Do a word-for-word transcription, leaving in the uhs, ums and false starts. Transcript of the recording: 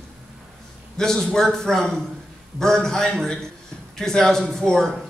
This is work from Bernd Heinrich, two thousand four.